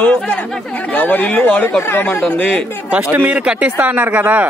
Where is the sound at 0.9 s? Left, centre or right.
Left.